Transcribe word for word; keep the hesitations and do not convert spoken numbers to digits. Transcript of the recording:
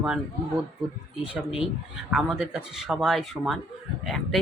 বোধ বোধ এইসব নেই। আমাদের কাছে সবাই সমান, একটাই।